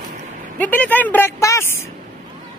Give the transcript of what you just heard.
Bibili tayong breakfast.